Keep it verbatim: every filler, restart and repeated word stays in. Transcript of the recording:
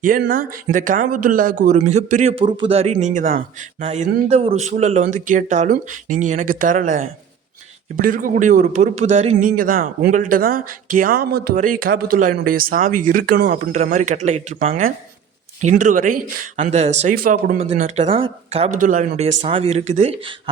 ஏன்னா இந்த காபத்துல்லாவுக்கு ஒரு மிகப்பெரிய பொறுப்புதாரி நீங்கள் தான். நான் எந்த ஒரு சூழலில் வந்து கேட்டாலும் நீங்கள் எனக்கு தரலை. இப்படி இருக்கக்கூடிய ஒரு பொறுப்புதாரி நீங்கள் தான். உங்கள்கிட்ட தான் கியாமத் வரை காபத்துல்லாவினுடைய சாவி இருக்கணும் அப்படின்ற மாதிரி கட்டளையிட்டிருப்பாங்க. இன்று வரை அந்த சைஃபா குடும்பத்தினர்கிட்ட தான் காபத்துல்லாவினுடைய சாவி இருக்குது.